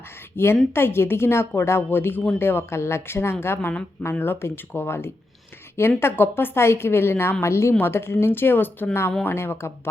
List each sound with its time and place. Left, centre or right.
0.3 s speech: left